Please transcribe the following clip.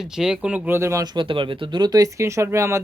যে কোনো গ্রোথের মানুষ করতে পারবে। তো দ্রুত স্ক্রিনশট আমাদের।